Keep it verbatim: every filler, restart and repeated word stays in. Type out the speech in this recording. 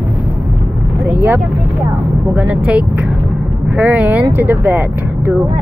So yep, we're gonna take her in to the vet to.